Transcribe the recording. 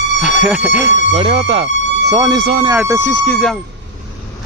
बढिया होता। सोनी सोनी आटे सिस्की जाङ।